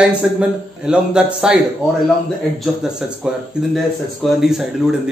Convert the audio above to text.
Line segment along that side or along the edge of the set square. ഇതിന്റെ set സ്ക്വയറിന്റെ ഈ സൈഡിലൂടെ എന്ത്?